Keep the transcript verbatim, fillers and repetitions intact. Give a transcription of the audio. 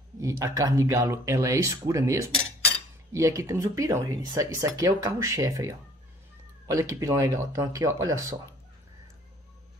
E a carne de galo, ela é escura mesmo. E aqui temos o pirão, gente. Isso, isso aqui é o carro-chefe aí, ó. Olha que pirão legal. Então aqui, ó, olha só.